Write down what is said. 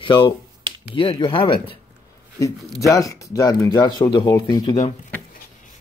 So here you have it. Jasmine, just show the whole thing to them.